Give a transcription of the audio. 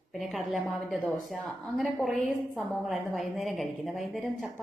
പിന്നെ കടലമാവിന്റെ ദോശ, അങ്ങനെ കുറേ സംഭവങ്ങളായിരുന്നു വൈകുന്നേരം കഴിക്കുന്നത്. വൈകുന്നേരം ചപ്പാത്തി.